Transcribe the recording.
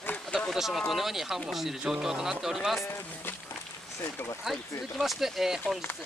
また今年もこのように繁茂している状況となっております。はい、続きまして、本日。